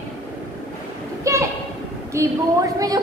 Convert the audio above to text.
ठीक है, कीबोर्ड में जो।